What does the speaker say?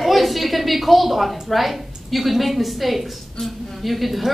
Point, so you can be cold on it, right? You could make mistakes. You could hurt.